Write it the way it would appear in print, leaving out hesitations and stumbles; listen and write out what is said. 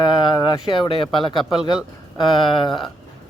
ரஷ்யாவுடைய பல கப்பல்கள்.